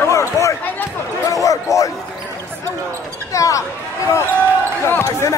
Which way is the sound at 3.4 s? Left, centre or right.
Left.